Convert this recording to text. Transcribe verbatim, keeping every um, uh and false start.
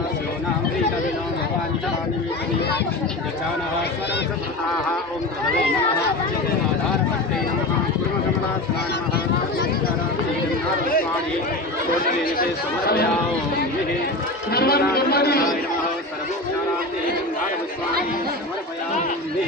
ॐ प्रभवे नमः। आधारशक्ते नमः। कूर्मकमलासनाय नमः। सर्वोपचारार्थे समर्पयामि। नमः। सर्वोपचारार्थे गन्धारपुष्पाणि समर्पयामि।